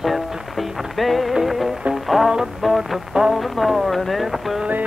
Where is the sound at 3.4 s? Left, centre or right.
Centre.